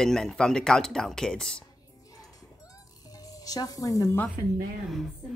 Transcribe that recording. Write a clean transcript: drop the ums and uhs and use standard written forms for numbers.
Man from the Countdown Kids. Shuffling the Muffin Man.